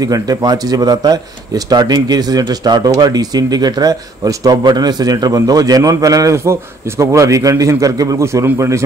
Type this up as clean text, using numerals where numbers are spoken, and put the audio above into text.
घंटे 5 चीज़ें बताता है। ये स्टार्टिंग की इससे जनरेटर स्टार्ट होगा, डीसी इंडिकेटर है और स्टॉप बटन है, इससे जनरेटर बंद होगा। जेन्युइन पैनल है दोस्तों, इसको पूरा रिकंडीशन करके बिल्कुल शोरूम कंडीशन।